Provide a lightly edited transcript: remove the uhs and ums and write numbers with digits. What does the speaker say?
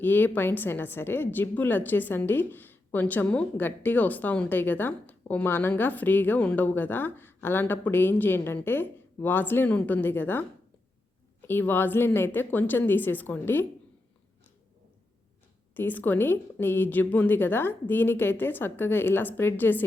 ఏ points అయినా సరే జిబ్బులు వచ్చేసండి కొంచెము గట్టిగా వస్తూ ఉంటాయి కదా, ఓ మానంగా ఫ్రీగా ఉండవు కదా. అలాంటప్పుడు ఏం చేయండి అంటే వాజ్లిన్ ఉంటుంది కదా, ఈ వాజ్లిన్ అయితే కొంచెం తీసేసుకోండి. తీసుకొని ఈ జిబ్బు ఉంది కదా, దీనికైతే చక్కగా ఇలా స్ప్రెడ్ చేసి.